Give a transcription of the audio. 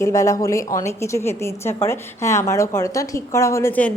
বিকেলবেলা হলেই অনেক কিছু খেতে ইচ্ছা করে, হ্যাঁ আমারও করে। তো ঠিক করা হলো যে।